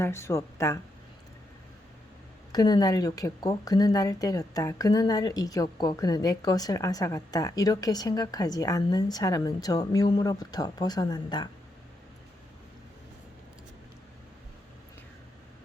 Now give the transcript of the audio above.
수 없다. 그는 나를 욕했고 그는 나를 때렸다. 그는 나를 이겼고 그는 내 것을 앗아갔다. 이렇게 생각하지 않는 사람은 저 미움으로부터 벗어난다.